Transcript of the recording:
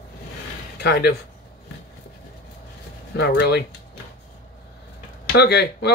Kind of. Not really. Okay, well,